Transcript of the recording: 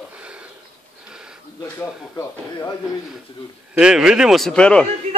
Da kapo, kapo. E, ajde vidimo se ljudi. E, vidimo se, Pero.